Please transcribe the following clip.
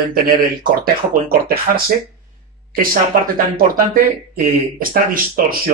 Tener el cortejo, pueden cortejarse. Esa parte tan importante está distorsionada.